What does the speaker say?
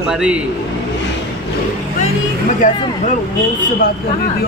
परी। मैं कैसे वो उससे बात कर रही थी।